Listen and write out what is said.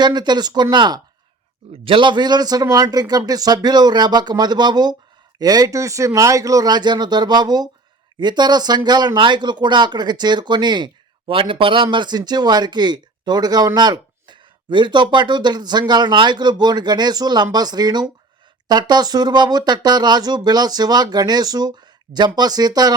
విషయాన్ని తెలుసుకున్న జిల్లా vigilance and monitoring committee సభ్యులు రేబాక మధుబాబు, ఏఐటీసీ నాయకులు రాజన్న దొరబాబు, ఇతర సంఘాల నాయకులు కూడా అక్కడికి చేరుకొని వారిని పరామర్శించి వారికి తోడుగా ఉన్నారు. వీరితో పాటు దళిత సంఘాల నాయకులు బోని గణేశు, లంబా శ్రీను, తట్టా సూరిబాబు, తట్టా రాజు, బిలా శివ, గణేశు, జంపా సీతారాం.